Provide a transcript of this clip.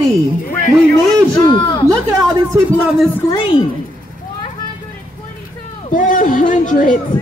We need you. Look at all these people on this screen. 422. 400.